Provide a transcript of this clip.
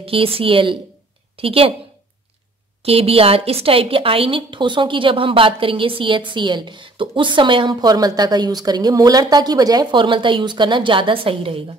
KCl, ठीक है, KBr, इस टाइप के आयनिक ठोसों की जब हम बात करेंगे CHCl, तो उस समय हम फॉर्मलता का यूज करेंगे। मोलरता की बजाय फॉर्मलता यूज करना ज्यादा सही रहेगा।